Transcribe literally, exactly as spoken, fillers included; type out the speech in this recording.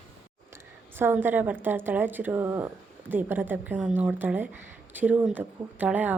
ಸೌಂದರ್ಯ ಬರ್ತಾ ಇರ್ತಾಳೆ. ಚಿರು ದೀಪನ ತಪ್ಕೊಂಡು ನೋಡ್ತಾಳೆ. ಚಿರು ಅಂತ ಕೂಗ್ತಾಳೆ.